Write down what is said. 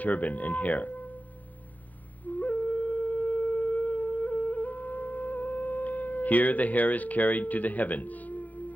Turban and hair. Here the hair is carried to the heavens.